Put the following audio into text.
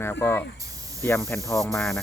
นะครับก็เตรียมแผ่นทองมานะ